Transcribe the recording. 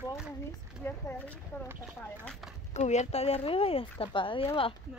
Cubierta de arriba, pero destapada de abajo. Cubierta de arriba y destapada de abajo.